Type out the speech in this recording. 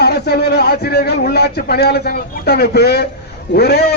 அரசு அலுவலர் ஆசிரியர்கள் உள்ளாட்சி பணியாளர் சங்க கூட்டமைப்பு ஒரே.